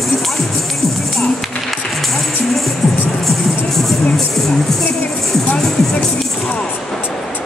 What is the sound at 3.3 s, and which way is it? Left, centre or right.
Music, centre.